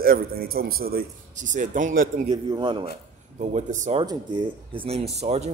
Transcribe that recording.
Everything. They told me, so she said, don't let them give you a runaround. But what the sergeant did, his name is Sergeant.